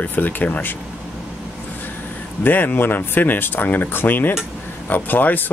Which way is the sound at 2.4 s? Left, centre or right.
Left.